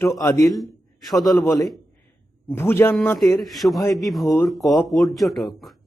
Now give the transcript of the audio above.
আদিল সদল বলে ভূজান্নাতের শোভায় বিভোর পর্যটক।